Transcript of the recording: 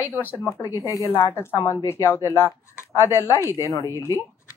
5 ವರ್ಷದ ಮಕ್ಕಳಿಗೆ ಹೇಗೆಲ್ಲ ಆಟದ ಸಾಮಾನು ಬೇಕು ಯಾವುದೆಲ್ಲ ಅದೆಲ್ಲ ಇದೆ ನೋಡಿ ಇಲ್ಲಿ.